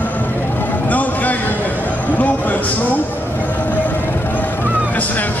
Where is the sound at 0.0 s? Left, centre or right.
Left.